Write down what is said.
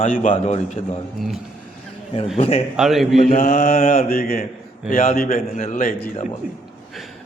ယူပါတော့တွေဖြစ်သွားပြီ။အဲ့တော့ကိုလည်း R&B မနာရသေးခင်ဘုရားလေးပဲနည်းနည်းလှည့်ကြည့်တာပေါ့လေ။